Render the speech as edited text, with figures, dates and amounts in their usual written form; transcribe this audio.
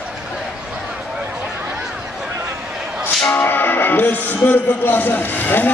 De smurfenklasse. En